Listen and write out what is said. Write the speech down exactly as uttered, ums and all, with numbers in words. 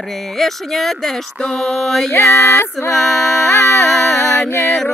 Барышня, да что я с вами?